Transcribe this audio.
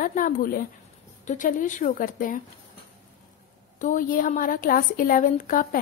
ना भूलें। तो चलिए शुरू करते हैं। तो ये हमारा क्लास 11th का।